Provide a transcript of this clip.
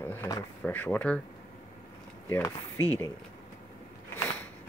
Fresh water. They are feeding.